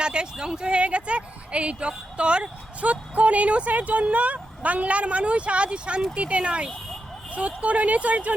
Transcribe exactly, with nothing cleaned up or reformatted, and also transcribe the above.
বাংলাদেশ ধ্বংস হয়ে গেছে। এই ডক্টর সুৎখোর ইউনূসের জন্য বাংলার মানুষ আজ শান্তিতে নাই। সুৎখোর ইউনূসের জন্য।